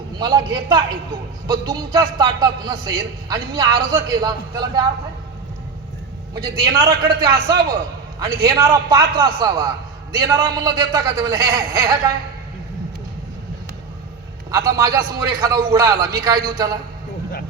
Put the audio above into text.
मला घेता येतो, पण तुमच्याच ताटात नसेल आणि मी अर्ज केला, त्याला काय अर्थ आहे? म्हणजे देणाराकडे ते असावं आणि घेणारा पात्र असावा. देणारा म्हणलं देता का? ते म्हणले हे हे हे काय. आता माझ्यासमोर एखादा उघडा आला, मी काय देऊ त्याला?